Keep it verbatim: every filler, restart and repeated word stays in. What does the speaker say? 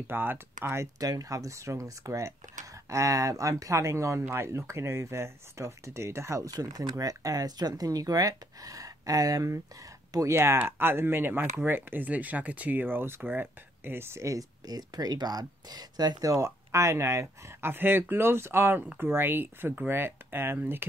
Bad. I don't have the strongest grip. Um, I'm planning on like looking over stuff to do to help strengthen grip, uh, strengthen your grip. Um, but yeah, at the minute my grip is literally like a two-year-old's grip. It's it's it's pretty bad. So I thought, I know, I've heard gloves aren't great for grip. Um, they can